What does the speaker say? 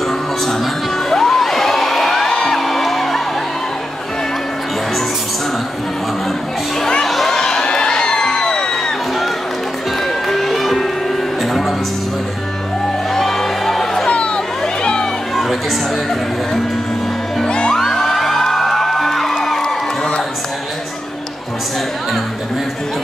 Pero no nos aman. Y a veces nos aman, pero no amamos. El amor a veces duele. Pero hay que saber que la vida continúa. Quiero agradecerles por ser el 99.